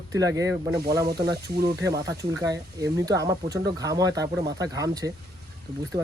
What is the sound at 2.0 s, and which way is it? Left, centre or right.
Speech, centre.